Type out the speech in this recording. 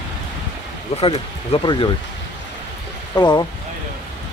Заходи, запрыгивай. Hello.